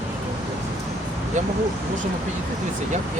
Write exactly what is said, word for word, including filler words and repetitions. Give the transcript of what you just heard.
Я можу, можемо підійти, дивіться, я, я.